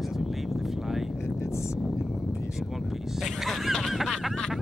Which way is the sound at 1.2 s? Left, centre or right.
Left.